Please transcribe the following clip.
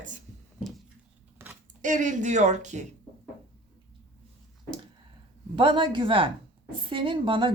Eril diyor ki, bana güven, senin bana